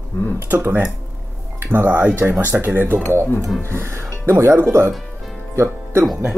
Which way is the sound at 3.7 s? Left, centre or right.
Right.